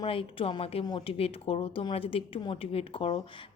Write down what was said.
একটু আমাকে মোটিভেট করো, তোমরা যদি একটু মোটিভেট করো।